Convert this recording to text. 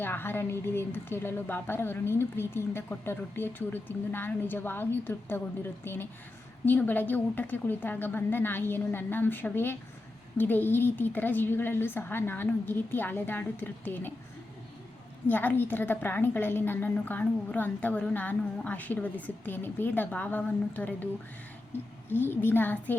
ಆಹಾರ ನೀಡಿದೆ ಎಂದು ಕೇಳಲು ಬಾಬಾರವರು, ನೀನು ಪ್ರೀತಿಯಿಂದ ಕೊಟ್ಟ ರೊಟ್ಟಿಯ ಚೂರು ತಿಂದು ನಾನು ನಿಜವಾಗಿಯೂ ತೃಪ್ತಗೊಂಡಿರುತ್ತೇನೆ. ನೀನು ಬೆಳಗ್ಗೆ ಊಟಕ್ಕೆ ಕುಳಿತಾಗ ಬಂದ ನಾಯಿಯೂ ನನ್ನ ಅಂಶವೇ ಇದೆ. ಈ ರೀತಿ ಇತರ ಜೀವಿಗಳಲ್ಲೂ ಸಹ ನಾನು ಈ ರೀತಿ ಅಲೆದಾಡುತ್ತಿರುತ್ತೇನೆ. ಯಾರು ಈ ಥರದ ಪ್ರಾಣಿಗಳಲ್ಲಿ ನನ್ನನ್ನು ಕಾಣುವರೋ ಅಂಥವರನ್ನು ನಾನು ಆಶೀರ್ವದಿಸುತ್ತೇನೆ. ಭೇದ ಭಾವವನ್ನು ತೊರೆದು ಈ ದಿನ.